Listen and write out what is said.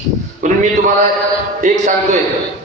म्हणून मी तुम्हाला एक सांगतोय.